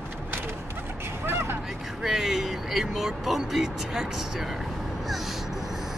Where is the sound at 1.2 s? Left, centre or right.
Right.